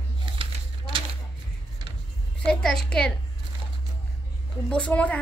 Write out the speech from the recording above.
ست اشكال والبقسماط.